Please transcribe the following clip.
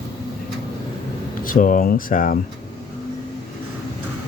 สอง สาม